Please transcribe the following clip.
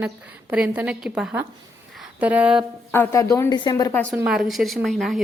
पर्यंत नक्की पहा. तर आता 2 डिसेंबरपासून मार्गशीर्ष महिना आहे.